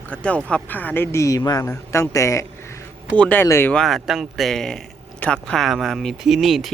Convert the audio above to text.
เขาเจ้าพับผ้าได้ดีมากนะ ตั้งแต่ พูดได้เลยว่าตั้งแต่ซักผ้ามามีที่นี่